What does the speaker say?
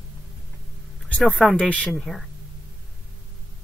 There's no foundation here.